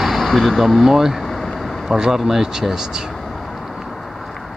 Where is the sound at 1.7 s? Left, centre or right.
Centre.